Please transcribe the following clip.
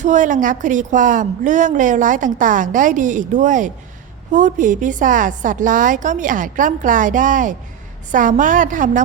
ช่วยระงับคดีความเรื่องเลวร้ายต่างๆ ได้ดีอีกด้วย ภูตผีปีศาจสัตว์ร้ายก็มิอาจกล้ำกลายได้ สามารถทำน้ำ